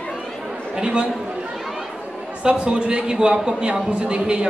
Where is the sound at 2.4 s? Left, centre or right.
Right.